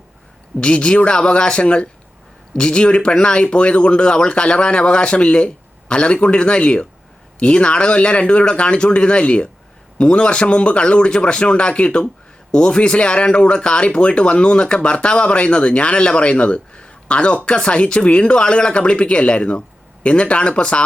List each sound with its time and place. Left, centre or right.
0.6 s speech: centre